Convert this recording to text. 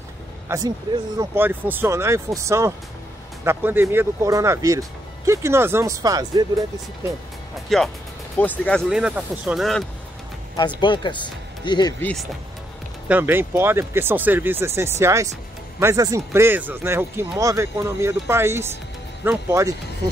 As empresas não podem funcionar em função da pandemia do coronavírus. O que que nós vamos fazer durante esse tempo? Aqui, ó, o posto de gasolina está funcionando, as bancas de revista também podem, porque são serviços essenciais, mas as empresas, né, o que move a economia do país, não pode funcionar.